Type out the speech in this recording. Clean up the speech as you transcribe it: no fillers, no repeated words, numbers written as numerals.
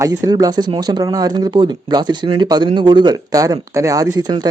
ISL Blasters മോശം പ്രകടനമായിരുന്നെങ്കിൽ പോലും ബ്ലാസ്റ്റേഴ്സിന് വേണ്ടി 11 ഗോളുകൾ താരം തന്റെ ആദ്യ സീസണിൽ.